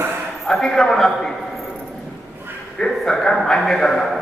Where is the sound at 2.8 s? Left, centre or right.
Centre.